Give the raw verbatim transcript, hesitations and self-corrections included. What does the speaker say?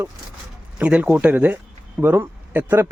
ഇതിൽ കൂട്ടരുത്. വെറും എത്ര.